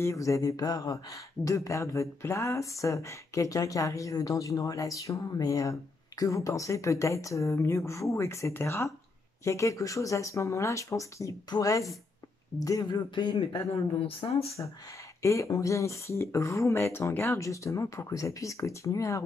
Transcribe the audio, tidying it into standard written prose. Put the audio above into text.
Vous avez peur de perdre votre place, quelqu'un qui arrive dans une relation, mais que vous pensez peut-être mieux que vous, etc. Il y a quelque chose à ce moment-là, je pense, qui pourrait se développer, mais pas dans le bon sens. Et on vient ici vous mettre en garde justement pour que ça puisse continuer à